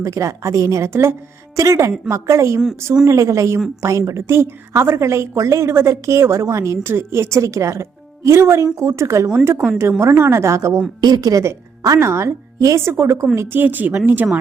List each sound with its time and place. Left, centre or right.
0.0 s a woman's voice: right
1.5 s a woman's voice: right
11.0 s a woman's voice: right
11.9 s a woman's voice: right
12.8 s a woman's voice: right
13.6 s speech: right